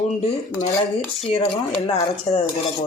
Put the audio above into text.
பூண்டு, மிளகு, சீரகம் எல்லாம் அரைச்சதை அது கூட போட்டு.